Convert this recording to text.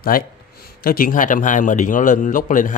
Đấy, nếu chuyển 220 mà điện nó lên lúc lên.